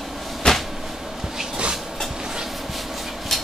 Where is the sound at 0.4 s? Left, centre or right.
Centre.